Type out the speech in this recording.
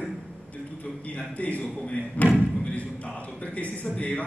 Del tutto inatteso come risultato, perché si sapeva.